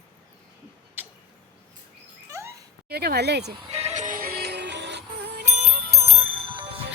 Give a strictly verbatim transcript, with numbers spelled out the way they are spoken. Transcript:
এটা ভালো হয়েছে।